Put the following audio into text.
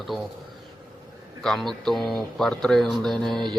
توں کم توں پرت رہے ہوندے نیں۔